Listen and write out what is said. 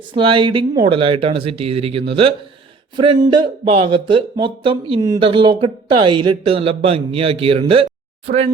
Sliding മോഡലായിട്ടാണ് set ചെയ്തിരിക്കുന്നത്. Front ഭാഗത്ത് മൊത്തം ഇന്റർലോക്ക് ടൈലിട്ട് നല്ല ഭംഗിയാക്കിയിട്ടുണ്ട്. ഫ്രണ്ട്.